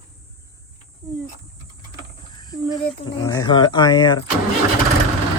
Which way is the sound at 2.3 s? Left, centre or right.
Centre.